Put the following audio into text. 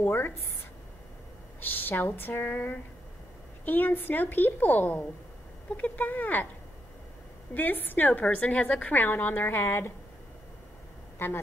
Forts, shelter, and snow people. Look at that. This snow person has a crown on their head. That must